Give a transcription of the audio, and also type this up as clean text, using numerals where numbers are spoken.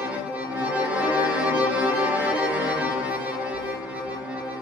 (no speech)